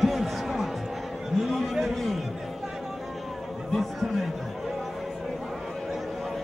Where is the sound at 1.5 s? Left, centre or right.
Centre.